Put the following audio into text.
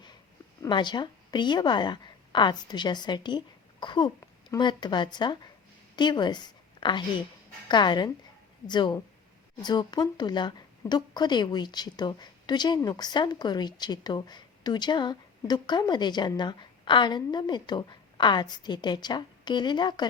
माझ्या प्रिय बाळा, आज तुझ्यासाठी खूप महत्त्वाचा दिवस आहे, कारण जो झोपून तुला दुःख देऊ इच्छितो, तुझे नुकसान करू इच्छितो, तुझ्या दुःखामध्ये ज्यांना आनंद मिळतो, आज ते त्याच्या केलेल्या.